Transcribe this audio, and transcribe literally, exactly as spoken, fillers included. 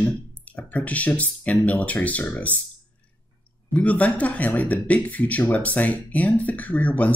Apprenticeships, and military service. We would like to highlight the Big Future website and the Career One.